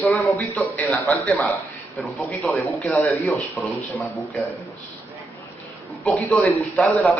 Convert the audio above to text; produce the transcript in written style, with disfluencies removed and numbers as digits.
Eso lo hemos visto en la parte mala, pero un poquito de búsqueda de Dios produce más búsqueda de Dios. Un poquito de gustar de la